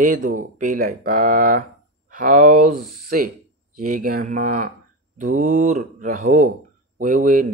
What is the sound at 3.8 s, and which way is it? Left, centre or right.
Speech, right.